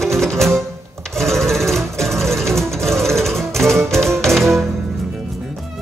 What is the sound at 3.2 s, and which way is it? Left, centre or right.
Music, centre.